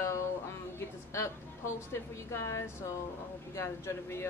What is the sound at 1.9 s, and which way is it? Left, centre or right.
Speech, left.